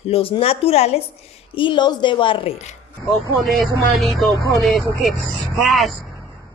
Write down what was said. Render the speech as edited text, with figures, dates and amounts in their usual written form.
Los naturales y los de barrera. O con eso, manito, con eso, que paz.